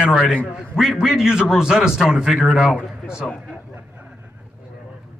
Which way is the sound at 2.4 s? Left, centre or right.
Centre.